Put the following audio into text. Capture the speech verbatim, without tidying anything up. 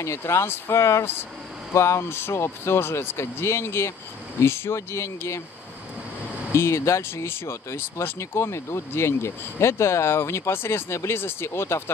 Transfers, Pawn Shop тоже, так сказать, деньги, еще деньги. И дальше еще. То есть сплошняком идут деньги. Это в непосредственной близости от авто.